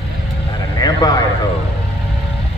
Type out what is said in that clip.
Out of Nampa, Idaho.